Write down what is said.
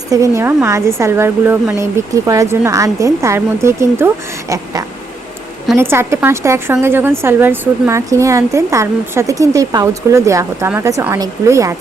থেকে নেওয়া। মা যে সালোয়ারগুলো মানে বিক্রি করার জন্য আনতেন তার মধ্যে কিন্তু একটা, মানে 4টে 5টা একসঙ্গে যখন সালোয়ার স্যুট মা কিনে আনতেন তার সাথে কিন্তু এই পাউচগুলো দেওয়া হতো। আমার কাছে অনেকগুলোই আছে।